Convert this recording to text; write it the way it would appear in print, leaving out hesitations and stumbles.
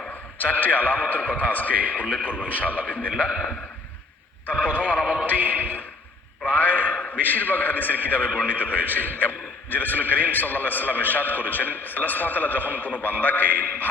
চারটি আলামতের কথা আজকে উল্লেখ করবো ইনশাআল্লাহ বিইযনিল্লাহ। তার প্রথম আলামতটি প্রায় বেশিরভাগ হাদিসের কিতাবে বর্ণিত হয়েছে যে রাসূল করিম সাল্লাল্লাহু আলাইহি সাল্লাম ইরশাদ করেছেন, আল্লাহ সুবহানাহু ওয়া তাআলা যখন কোনো বান্দাকে